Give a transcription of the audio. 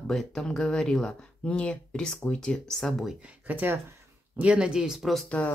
Этом говорила. Не рискуйте собой. Хотя, я надеюсь, просто.